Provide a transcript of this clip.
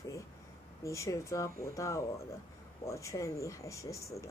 你是抓不到我的，我劝你还是死了。